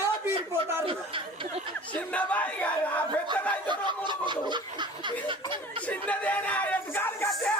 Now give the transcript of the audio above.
బీరిపోతారు. చిన్న బాయి కాదు, పెద్ద బాయితో మునుగుతూ చిన్నదేనా ఎటుకాలు కట్టే.